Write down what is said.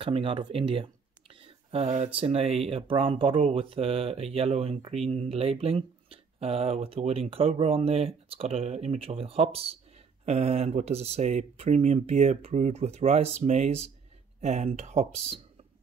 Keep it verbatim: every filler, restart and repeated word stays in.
coming out of India. Uh, it's in a, a brown bottle with a, a yellow and green labeling, uh, with the wording Cobra on there. It's got an image of the hops. And what does it say? Premium beer brewed with rice, maize, and hops.